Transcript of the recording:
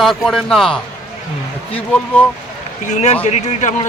করে না, কি বলবো? ইউনিয়ন টেরিটরিটা আপনারা।